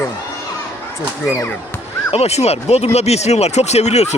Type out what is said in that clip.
Çok güven alıyorum. Ama şu var, Bodrum'da bir ismin var. Çok seviliyorsun.